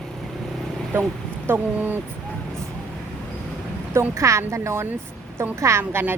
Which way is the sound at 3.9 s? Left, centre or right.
Right.